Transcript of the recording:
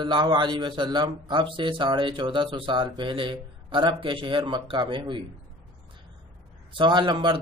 सल्लल्लाहु अलैहि वसल्लम अब से 1450 साल पहले अरब के शहर मक्का में हुई। सवाल नंबर।